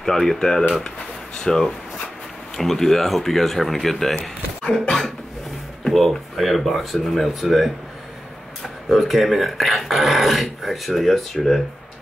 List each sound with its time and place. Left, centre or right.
0.0 s speech: centre
4.2 s speech: left
5.9 s speech: centre
8.9 s speech: centre